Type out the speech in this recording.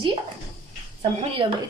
دي. سامحوني لو لقيت.